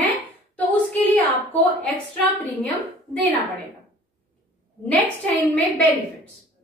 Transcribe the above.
तो उसके लिए आपको एक्स्ट्रा प्रीमियम देना पड़ेगा। नेक्स्ट है इनमें बेनिफिट्स।